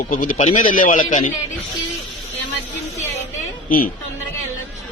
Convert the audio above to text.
కొద్ది పని మీద వెళ్ళే వాళ్ళకి కానీ. లేడీస్ కి ఎమర్జెన్సీ అయితే తొందరగా వెళ్ళొచ్చు.